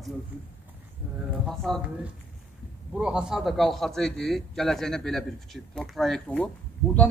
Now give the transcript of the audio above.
Görürsünüz. Hasardır. Bura hasar da qalxacaqdı. Gələcəyinə belə bir fikir, proyekt olub. Buradan.